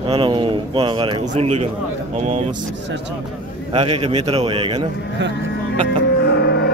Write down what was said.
Mana bu qarang uzunligini. Omonmiz. Haqiqiy metrovoy ekan.